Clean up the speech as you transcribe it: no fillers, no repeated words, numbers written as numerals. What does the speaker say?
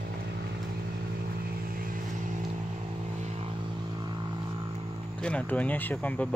Inatuonyesha kwamba.